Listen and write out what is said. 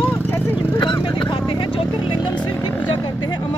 जैसे हिंदू धर्म में दिखाते हैं, ज्योतिर्लिंगम शिव की पूजा करते हैं, अमर।